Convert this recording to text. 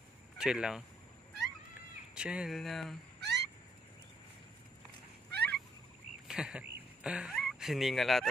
Chill lang. Chill lang. Hiningal ata.